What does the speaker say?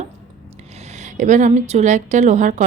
এবার আমি চুলা একটা লোহার